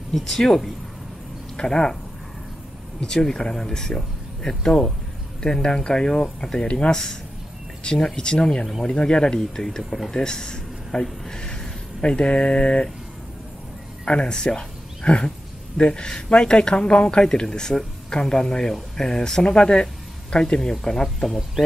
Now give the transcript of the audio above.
日曜日からなんですよ。展覧会をまたやります。一宮の森のギャラリーというところです。はい。はい、で、あるんですよ。で、毎回看板を描いてるんです。看板の絵を。その場で描いてみようかなと思って。